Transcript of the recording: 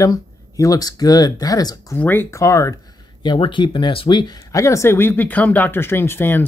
He looks good. That is a great card. Yeah, we're keeping this. I got to say, we've become Doctor Strange fans.